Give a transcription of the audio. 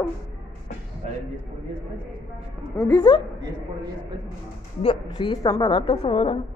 Valen 10 por 10 pesos. ¿Dice? 10 por 10 pesos. Sí, están baratas ahora.